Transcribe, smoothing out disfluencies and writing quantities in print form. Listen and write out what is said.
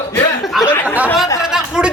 ஏ, அவன்.